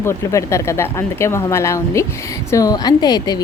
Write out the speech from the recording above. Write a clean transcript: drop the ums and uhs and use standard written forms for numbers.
బొట్లు పెడతారు కదా, అందుకే మొహం అలా ఉంది. సో అంతే అయితే.